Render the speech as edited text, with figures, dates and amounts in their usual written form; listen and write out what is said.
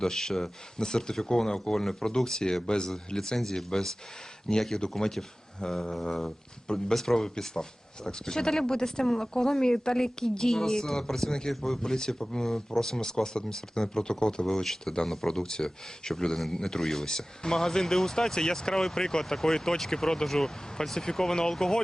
Продаж несертифікованої алкогольної продукції без ліцензії, без ніяких документів, без правових підстав. Так скажімо. Що далі буде з цим алкоголем і далі які дії? Зараз працівники поліції просимо скласти адміністративний протокол та вилучити дану продукцію, щоб люди не труїлися. Магазин «Дегустація» – яскравий приклад такої точки продажу фальсифікованого алкоголю.